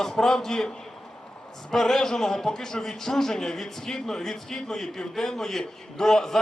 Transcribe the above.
Насправді збереженого поки що відчуження від східної, південної до.